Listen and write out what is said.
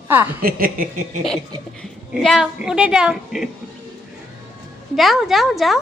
যাও, উঠে যাও, যাও যাও যাও।